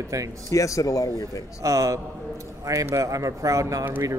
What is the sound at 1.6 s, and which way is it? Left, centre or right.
A man's voice, right.